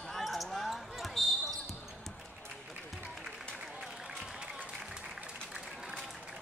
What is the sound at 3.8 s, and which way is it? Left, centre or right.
Applause, centre.